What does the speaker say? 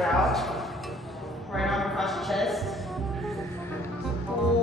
Out. Right arm across your chest. Pull.